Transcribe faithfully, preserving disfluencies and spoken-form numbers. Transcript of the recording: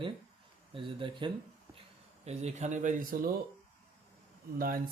এই যে দেখেন, এই যে এখানে বেরিয়েছিল নাইন।